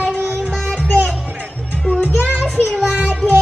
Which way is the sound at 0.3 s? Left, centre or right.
Centre.